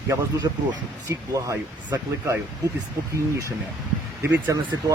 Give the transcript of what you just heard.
Я вас дуже прошу, всіх благаю, закликаю бути спокійнішими. Дивіться на ситуацію.